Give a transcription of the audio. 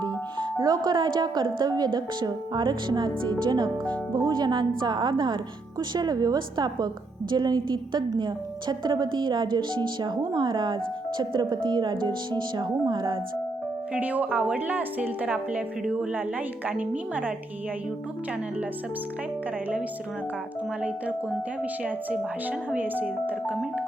लोकराजा कर्तव्यदक्ष, आरक्षणाचे जनक, बहुजनांचा आधार, कुशल व्यवस्थापक, जलनीती तज्ज्ञ छत्रपती राजर्षी शाहू महाराज, छत्रपती राजर्षी शाहू महाराज. व्हिडिओ आवडला असेल तर आपल्या व्हिडिओला लाईक आणि मी मराठी या यूट्यूब चॅनलला सबस्क्राईब करायला विसरू नका. तुम्हाला इतर कोणत्या विषयाचे भाषण हवे असेल तर कमेंट.